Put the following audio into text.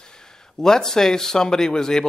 Let's say somebody was able